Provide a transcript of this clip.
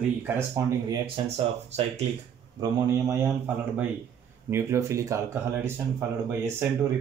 The corresponding reactions of cyclic bromonium ion followed by nucleophilic alcohol addition followed by SN2